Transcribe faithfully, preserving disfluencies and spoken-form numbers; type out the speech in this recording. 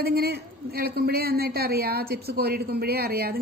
അതിങ്ങനെ ഇളക്കുമ്പോഴേ നന്നായിട്ട് അറിയാം, ആ ചിപ്സ് കോരിയെടുക്കുമ്പോഴേ അറിയാം. അത്.